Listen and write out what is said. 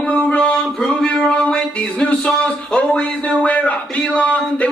Move wrong, prove you wrong with these new songs. Always knew where I belong. They